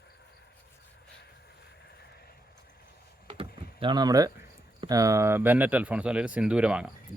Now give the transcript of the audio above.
ഇതാണ് നമ്മുടെ Bennett Alphonso അല്ലെങ്കിൽ സിന്ദൂര മാങ്ങ.